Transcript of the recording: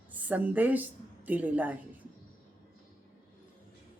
संदेश दिलेला आहे.